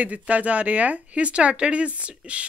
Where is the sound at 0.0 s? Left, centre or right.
Right.